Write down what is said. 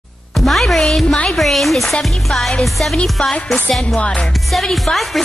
My brain is 75% water. 75%